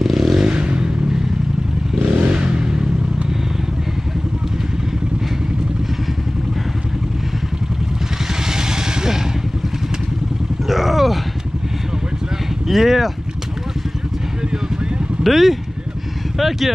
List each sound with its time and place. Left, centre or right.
0.0 s vehicle: centre
0.6 s a sound: right
2.0 s vehicle: right
8.5 s vehicle: right
10.7 s groan: centre
12.6 s speech: centre
15.2 s speech: centre